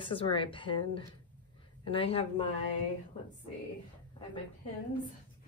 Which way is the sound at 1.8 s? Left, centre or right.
Centre.